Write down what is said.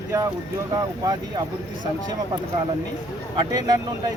విద్య, ఉద్యోగ, ఉపాధి, అభివృద్ధి, సంక్షేమ పథకాలన్నీ అటే నన్ను ఉంటాయి.